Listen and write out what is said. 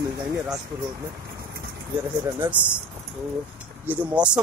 मिल जाएंगे राजपुर रोड में। ये रहे रनर्स। तो ये जो मौसम।